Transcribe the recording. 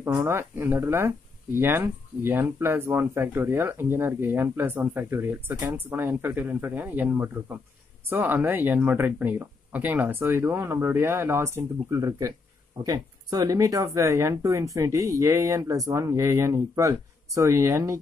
பண்ணோம்னா இந்த இடத்துல n n plus 1 factorial, இங்கே என்ன இருக்குது? N plus 1 factorial. So cancel பண்ணால் n factorial n factorial n மட்டும் இருக்கும். ஸோ அந்த n மட்டும் ரைட் பண்ணிக்கிறோம், ஓகேங்களா? ஸோ இதுவும் நம்மளுடைய லாஸ்ட் டென்த் புக்கில் இருக்கு. Okay, so limit of n to infinity an plus 1 an equal, so n.